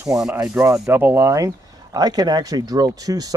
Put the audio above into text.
One, I draw a double line. I can actually drill two